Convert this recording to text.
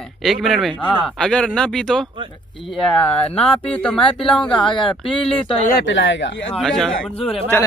1 minute में? हाँ। अगर ना पी तो? ना पी तो मैं पिलाऊंगा, अगर पी ली तो ये पिलाएगा। अच्छा। मंजूर है। चले।